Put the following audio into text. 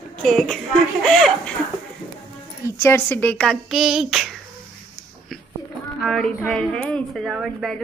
Cake, teachers day का cake. और इधर है सजावट बैलून।